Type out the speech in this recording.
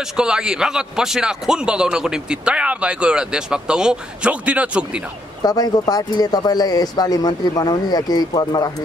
देशको लागि रगत पसिना खुन बगाउनको निम्ति तयार भएको एउटा देशभक्त हुँ। झुक्दिन चुक्दिन। तपाईँको पार्टीले तपाईँलाई यसपालि मन्त्री बनाउने या केही पदमा राख्ने?